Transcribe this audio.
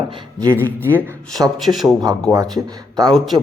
যে দিক দিয়ে সবচেয়ে সৌভাগ্য আছে তা হচ্ছে।